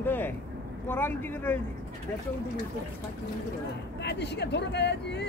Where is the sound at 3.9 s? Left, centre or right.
Left.